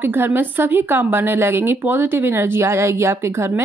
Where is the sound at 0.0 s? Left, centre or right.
Right.